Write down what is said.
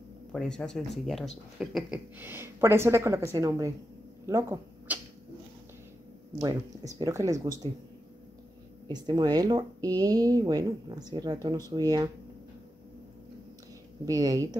Por esa sencilla razón. Por eso le coloqué ese nombre, loco. Bueno, espero que les guste este modelo. Y bueno, hace rato no subía videíto.